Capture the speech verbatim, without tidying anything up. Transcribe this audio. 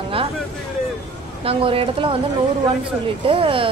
நாங்கள் ஒரு இடத்துல வந்து நூறுரூவான்னு சொல்லிட்டு.